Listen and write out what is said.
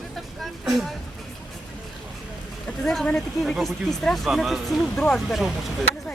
А ти знаєш, у мене такий якийсь такий стрес, що мене тут цілу дрож бере. Я не знаю.